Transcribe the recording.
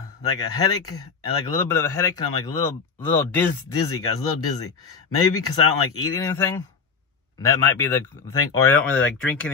Like a headache and like a little bit of a headache, and I'm like a little dizzy, guys, a little dizzy. Maybe because I don't like eat anything. That might be the thing, or I don't really like drink anything.